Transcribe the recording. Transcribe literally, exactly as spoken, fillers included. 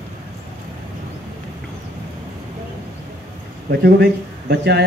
बच्चे को भेज, बच्चा आया।